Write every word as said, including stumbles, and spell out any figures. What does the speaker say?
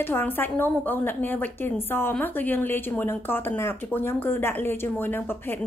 ត្រង់សាច់នំបងប្អូនអ្នកគ្នាវិចជាអន្សមគឺយើងលាយជាមួយនឹងកតណាបចំពោះខ្ញុំគឺដាក់លាយជាមួយនឹងប្រភេទ។